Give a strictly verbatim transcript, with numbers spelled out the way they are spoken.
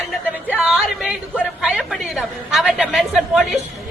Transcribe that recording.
வச்சு யாருமே இதுக்கு ஒரு பயப்படினோம். அவட்ட மனுஷன் போலீஸ்.